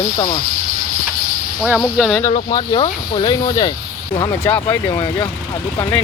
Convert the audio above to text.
જનતામાં અહીંયા મૂકજો ને, હેન્ડલ લોક મારજો હો, કોઈ લઈ ન જાય. તું સામે ચા પાઈ દે. અહીંયા જો આ દુકાન લઈને.